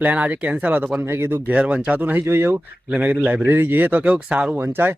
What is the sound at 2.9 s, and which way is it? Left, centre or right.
Speech, centre.